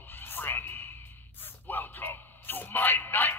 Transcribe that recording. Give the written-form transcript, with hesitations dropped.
Freddy. Welcome to my night.